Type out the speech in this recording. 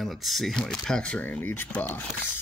And let's see how many packs are in each box.